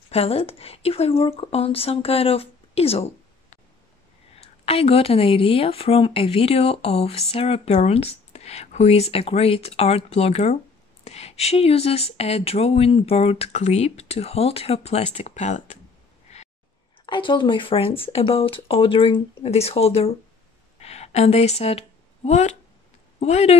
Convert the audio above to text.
Palette if I work on some kind of easel? I got an idea from a video of Sarah Burns, who is a great art blogger. She uses a drawing board clip to hold her plastic palette. I told my friends about ordering this holder, and they said, "What? Why do